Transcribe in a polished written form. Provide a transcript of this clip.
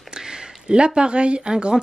Là, pareil, un grand